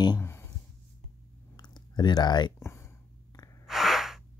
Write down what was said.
I did alright.